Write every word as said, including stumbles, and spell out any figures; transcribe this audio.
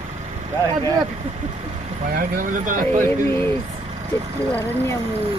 ఏమి చెట్లు, అరణ్యము.